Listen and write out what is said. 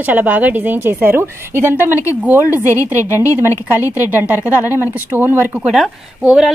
చాలా బాగా డిజైన్ చేశారు. ఇదంతా మనకి గోల్డ్ జెరీ థ్రెడ్ అండి. ఇది మనకి కలీ థ్రెడ్ అంటారు కదా. అలానే మనకి స్టోన్ వర్క్ కూడా ఓవరాల్.